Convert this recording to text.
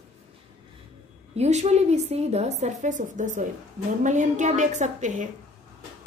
Usually we see the surface of the soil. Normally हम क्या देख सकते हैं?